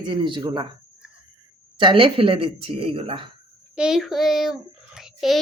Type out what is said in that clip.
জিনিসগুলা চাইলে ফেলে দিচ্ছি এইগুলা। এই।